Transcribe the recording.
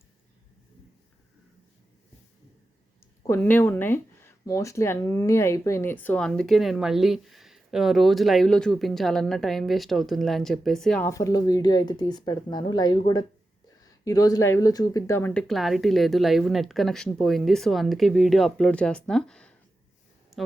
కొన్నే ఉన్నాయి, మోస్ట్లీ అన్నీ అయిపోయినాయి. సో అందుకే నేను మళ్ళీ రోజు లైవ్లో చూపించాలన్న టైం వేస్ట్ అవుతుందిలే అని చెప్పేసి ఆఫర్లో వీడియో అయితే తీసి పెడుతున్నాను. లైవ్ కూడా ఈరోజు లైవ్లో చూపిద్దామంటే క్లారిటీ లేదు, live net connection పోయింది. సో అందుకే వీడియో అప్లోడ్ చేస్తున్నా.